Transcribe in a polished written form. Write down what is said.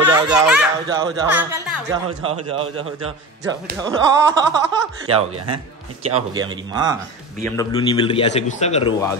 जाओ जाओ जाओ जाओ जाओ जाओ जाओ जाओ जाओ जाओ जाओ जाओ। क्या हो गया है, क्या हो गया मेरी माँ? BMW नहीं मिल रही, ऐसे गुस्सा कर रहे हो? आ।